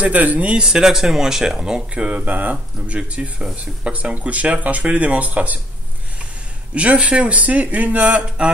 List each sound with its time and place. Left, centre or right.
0.0 s speech: right
0.7 s speech: centre; by 2.5 s right
2.5 s speech: right
6.7 s speech: right